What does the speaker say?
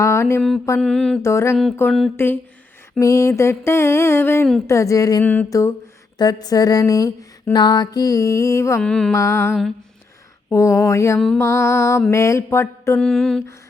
నింపన్ దొరంకొంటి మీదెట్టే వెంట జరింతు తత్సరని నాకీవమ్మా. ఓయమ్మా మేల్పట్టున్.